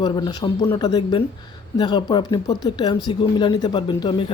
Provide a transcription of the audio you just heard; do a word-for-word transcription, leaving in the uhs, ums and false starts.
পারবেন না। সম্পূর্ণটা দেখবেন, দেখার পর আপনি প্রত্যেকটা এমসিকিউ মিলা নিতে পারবেন। তো আমি।